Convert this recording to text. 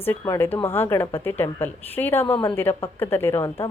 Visit ಮಾಡಿದ್ದು Mahaganapati temple, Shriram ಮಂದಿರ ಪಕ್ಕದಲ್ಲಿರುವಂಥ.